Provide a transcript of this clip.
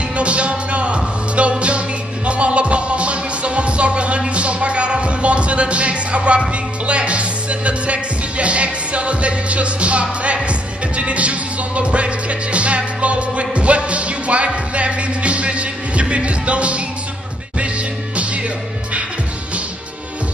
No dumb, nah, no dummy. I'm all about my money, so I'm sorry, honey. So I gotta move on to the next. R.I.P. Flex. Send a text to your ex, tell her that you just pop X. And gin and juices on the regs, catching mad flow with what? New white, that means new vision. You bitches don't need supervision, yeah.